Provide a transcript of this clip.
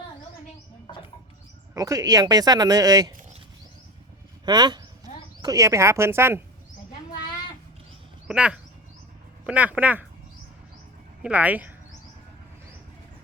มันคือเอียงไปสั้นน่ะเนยเอ้ย ฮะ คือเอียงไปหาเพิ่นสั้น แต่ยังว่า พุ่นน่ะ พุ่นน่ะพุ่นน่ะ นี่ไหล